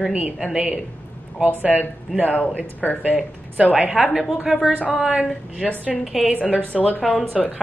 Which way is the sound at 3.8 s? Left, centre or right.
Centre.